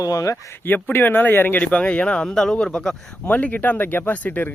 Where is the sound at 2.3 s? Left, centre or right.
Centre.